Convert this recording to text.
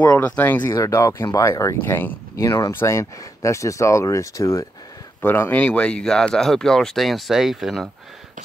World of things, either a dog can bite or he can't. You know what I'm saying? That's just all there is to it. But anyway, you guys, I hope y'all are staying safe and